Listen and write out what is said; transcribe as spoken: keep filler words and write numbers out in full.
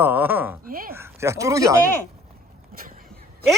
예. 야, 쪼록이 아니야.